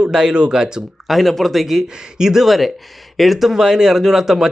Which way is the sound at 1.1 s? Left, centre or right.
Centre.